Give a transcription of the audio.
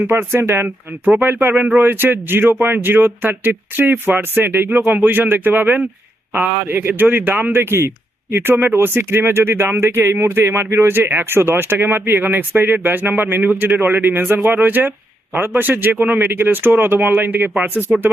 Percent and propyl paraben রয়েছে 0.033%। এইগুলো composition দেখতে পাবেন। আর যদি দাম দেখি, ইট্রোমেট ওসি ক্রিমের যদি দাম দেখি, এই মুহূর্তে এমআরপি রয়েছে 110 টাকা এমআরপি। এখানে expiry date, batch number, manufacture date already mention করা রয়েছে। ভারতবর্ষের যে কোনো মেডিকেল স্টোর অথবা অনলাইন থেকে পারচেস করতে।